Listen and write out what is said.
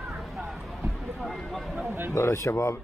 دول الشباب.